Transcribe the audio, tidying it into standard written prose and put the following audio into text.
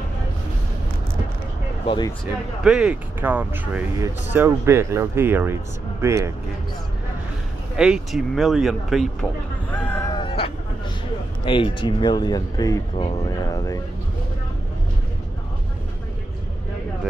But it's a big country. It's so big. Look here, it's big. It's 80 million people. 80 million people. Yeah, they.